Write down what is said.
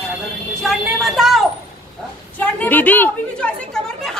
चढ़ने मत आओ, चढ़ने दीदी। मत आओ। अभी भी जो ऐसे कमर में।